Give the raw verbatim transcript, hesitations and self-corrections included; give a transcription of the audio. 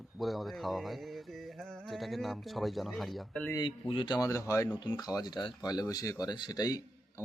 বলে আমাদের খাওয়া হয়, যেটাকে নাম সবাই জানো হাঁড়িয়া। তাহলে এই পুজোটা আমাদের হয় নতুন খাওয়া, যেটা পয়লা বৈশাখে করে সেটাই।